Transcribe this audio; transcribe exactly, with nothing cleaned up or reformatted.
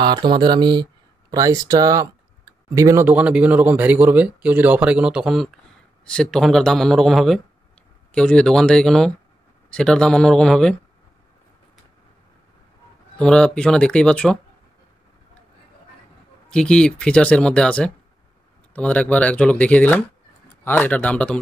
আর তোমাদের আমি প্রাইসটা বিভিন্ন দোকানে বিভিন্ন রকম ভ্যারি করবে। কেউ যদি অফারে কেনো তখন সে তখনকার দাম অন্যরকম হবে, কেউ যদি দোকান থেকে কেনো সেটার দাম অন্যরকম হবে। তোমরা পিছনে দেখতেই পাচ্ছ কী কী ফিচার্সের মধ্যে আছে। তোমাদের একবার এক ঝলক দেখিয়ে দিলাম। আর এটার দামটা তোমরা।